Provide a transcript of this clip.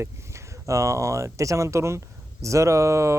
त्याच्यानंतरून जर.